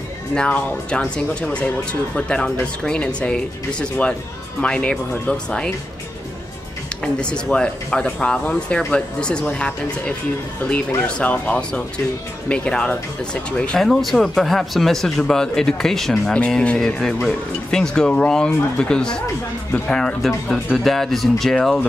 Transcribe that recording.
Now, John Singleton was able to put that on the screen and say, this is what my neighborhood looks like, and this is what are the problems there, but this is what happens if you believe in yourself also to make it out of the situation. And also perhaps a message about education. I mean, if things go wrong because the parent, the dad is in jail,